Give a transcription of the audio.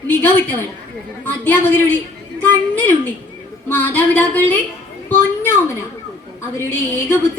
മികവുറ്റവൾ, അധ്യാപകരുടെ കണ്ണിലുണ്ണി, മാതാപിതാക്കളുടെ പൊന്നോമന, അവരുടെ ഏകപുത്രി.